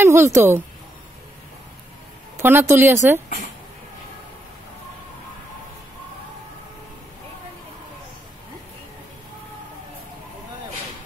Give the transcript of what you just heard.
হ'ল তো ফোনা তুলি আছে।